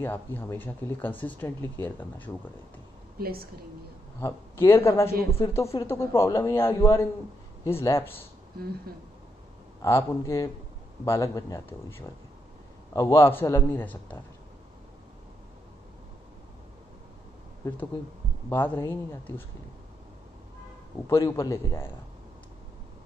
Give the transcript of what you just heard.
आपकी हमेशा के लिए कंसिस्टेंटली केयर करना शुरू कर देती है। ब्लेस करेंगे। हाँ, केयर करना शुरू, फिर तो कोई प्रॉब्लम ही नहीं, you are in his laps. आप उनके बालक बन जाते हो ईश्वर के, अब वो आपसे अलग नहीं रह सकता। फिर तो कोई बात रह ही नहीं जाती उसके लिए, ऊपर ही ऊपर लेके जाएगा।